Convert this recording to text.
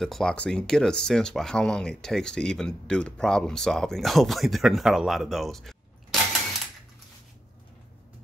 The clock so you can get a sense for how long it takes to even do the problem solving. Hopefully there are not a lot of those.